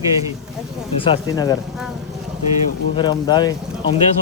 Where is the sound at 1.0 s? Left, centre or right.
Centre.